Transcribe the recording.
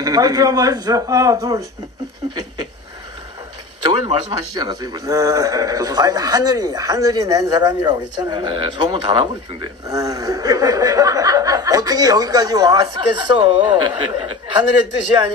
파이팅 한번 해주세요. 하나, 둘. 저번에도 말씀하시지 않았어요, 벌써? 아니, 하늘이 낸 사람이라고 그랬잖아요. 네, 소문 다 나버렸던데. 어떻게 여기까지 왔겠어. 하늘의 뜻이 아니.